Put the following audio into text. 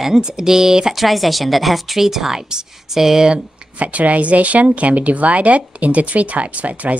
The factorization that have three types. So factorization can be divided into three types.